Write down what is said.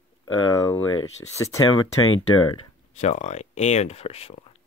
Where is it? September 23rd. So I am the first one.